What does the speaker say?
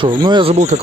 Но я забыл, как.